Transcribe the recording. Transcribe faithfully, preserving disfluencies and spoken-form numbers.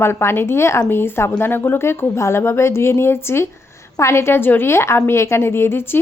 পানি দিয়ে আমি সাবুদানাগুলোকে খুব ভালোভাবে ধুয়ে নিয়েছি। পানিটা জড়িয়ে আমি এখানে দিয়ে দিচ্ছি।